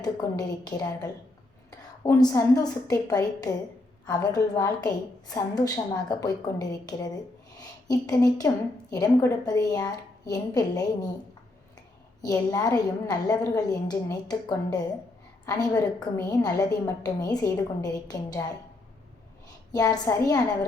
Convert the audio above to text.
கொண்டிருக்கிறார்கள். உன் சந்தோஷத்தை பறித்து அவர்கள் வாழ்க்கை சந்தோஷமாக போய்க்கொண்டிருக்கிறது. இத்தனைக்கும் இடம் கொடுப்பது யார்? என் பிள்ளை நீ. எல்லாரையும் நல்லவர்கள் என்று நினைத்து கொண்டு அனைவருக்குமே நல்லதை மட்டுமே செய்து கொண்டிருக்கின்றாய். யார் சரியானவர்?